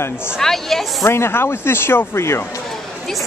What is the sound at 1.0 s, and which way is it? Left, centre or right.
A man's voice, left.